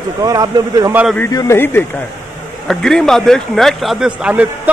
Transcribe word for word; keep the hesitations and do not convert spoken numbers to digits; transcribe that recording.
चुका और आपने अभी तक हमारा वीडियो नहीं देखा है। अग्रिम आदेश नेक्स्ट आदेश आने तक।